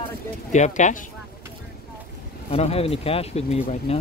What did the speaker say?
Do you have cash? I don't have any cash with me right now.